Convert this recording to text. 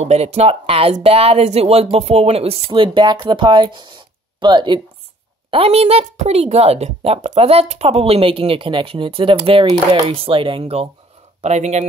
Bit. It's not as bad as it was before when it was slid back the Pi, but it's, I mean, that's pretty good. That's probably making a connection. It's at a very, very slight angle. But I think I'm